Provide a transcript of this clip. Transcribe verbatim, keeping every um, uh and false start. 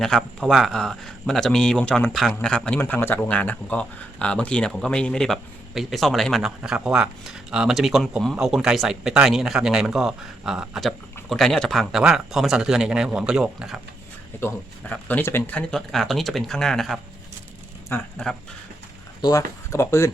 นะครับ เพราะว่าอ่ามันอาจจะมีวงจรมันพังนะครับ อันนี้มันพังมาจากโรงงานนะผมก็อ่าบางทีเนี่ยผมก็ไม่ไม่ได้แบบไปไปซ่อมอะไรให้มันเนาะนะครับ เพราะว่าอ่ามันจะมีกลผมเอากลไกใส่ไปใต้นี้นะครับ ยังไงมันก็อ่าอาจจะกลไกนี้อาจจะพัง แต่ว่าพอมันสั่นสะเทือนเนี่ยยังไงหัวมันก็โยกนะครับในตัวหูนะครับ ตัวนี้จะเป็นขั้นตัวอ่าตัวนี้จะเป็นข้างหน้านะครับ อ่านะครับ ตัวกระบอกปืน